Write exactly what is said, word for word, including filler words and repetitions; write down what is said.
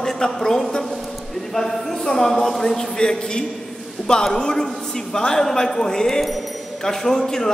Tá pronta, ele vai funcionar a moto pra gente ver aqui o barulho, se vai ou não vai correr, cachorro que